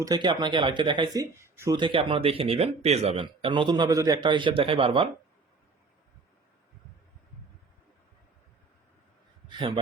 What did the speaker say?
থেকে আপনাকে লাইভে দেখাইছি, শুরু থেকে আপনারা দেখে নেবেন, পেয়ে যাবেন। কারণ নতুনভাবে যদি একটা হিসাব দেখাই বারবার। হ্যাঁ।